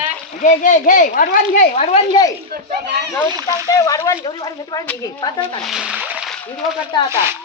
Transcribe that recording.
घे घे घे, वाढवण घे, वाढवण घे. गौरी सांगते वाढवण, गौरी वाढवण, वाढवण घे, पातळ करा. व्हिडिओ करता आता.